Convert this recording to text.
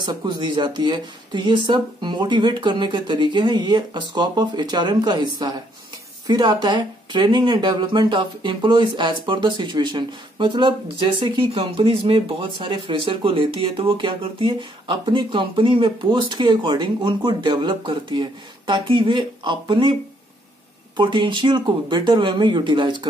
सब कुछ दी जाती है। तो ये सब मोटिवेट करने के तरीके हैं, ये scope of HRM का हिस्सा है। फिर आता है training and development of employees as per the situation. मतलब जैसे कि कंपनीज में बहुत सारे फ्रेशर को लेती है तो वो क्या करती है, अपनी कंपनी में पोस्ट के अकॉर्डिंग उनको डेवलप करती है ताकि वे अपने पोटेंशियल को बेटर वे में यूटिलाइज कर।